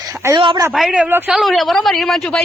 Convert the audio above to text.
આ જો આપણા ભાઈનો બ્લોગ ચાલુ છે, બરોબર? હિમાંશુભાઈ.